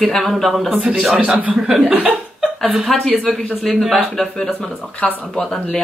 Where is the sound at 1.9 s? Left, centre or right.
Right.